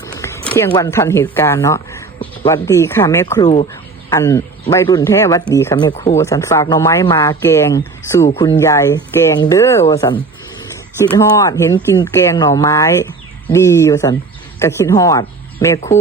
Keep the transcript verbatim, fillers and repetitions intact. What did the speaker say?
เที่ยงวันทันเหตุการณ์เนาะ หวัดดีค่ะแม่ครู อันวัยรุ่นแท้หวัดดีค่ะแม่ครูสันฝากหน่อไม้มาแกงสู่คุณยายแกงเด้อว่าสัน คิดฮอดเห็นกินแกงหน่อไม้ ดีว่าสันก็คิดฮอดแม่ครู